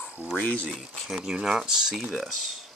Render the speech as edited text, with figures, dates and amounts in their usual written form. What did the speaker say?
Crazy. Can you not see this?